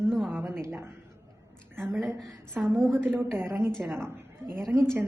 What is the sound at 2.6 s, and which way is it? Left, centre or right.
Speech, centre.